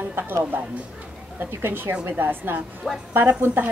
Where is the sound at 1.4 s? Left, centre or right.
Right.